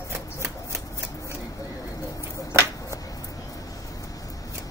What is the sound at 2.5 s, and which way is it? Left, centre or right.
Finger snapping, right.